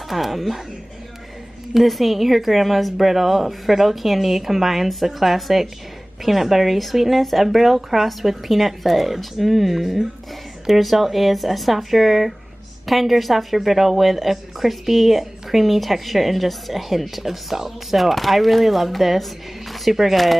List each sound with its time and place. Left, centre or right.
0.1 s speech: centre
1.7 s speech: centre